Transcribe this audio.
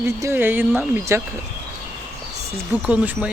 Video yayınlanmayacak. Siz bu konuşmayı